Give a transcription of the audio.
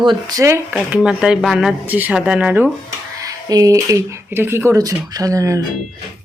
হচ্ছে কাকিমা তাই বানাচ্ছে সাদা নাড়ু। এই এই এটা কি করেছো সাদা নাড়ু?